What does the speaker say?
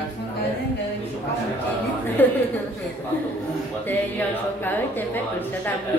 Ces yog tshuav nkawd ces peb kuj sawv daws mus.